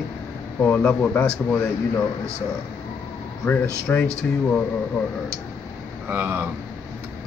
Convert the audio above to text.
Or a level of basketball that, you know, is very strange to you, or?